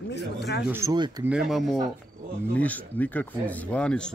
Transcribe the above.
Još uvek nemamo nikakvu zvaničnu.